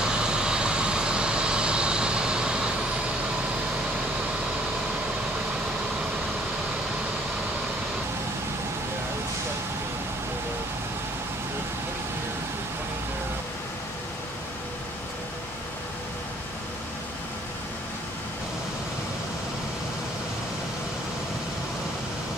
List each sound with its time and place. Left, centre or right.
0.0 s vehicle: centre